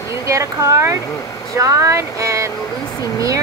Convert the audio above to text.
You get a card. John and Lucy Meir.